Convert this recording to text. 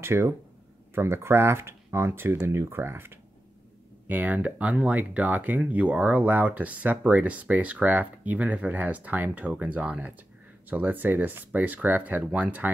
2 from the craft onto the new craft. And unlike docking, you are allowed to separate a spacecraft even if it has time tokens on it. So let's say this spacecraft had one time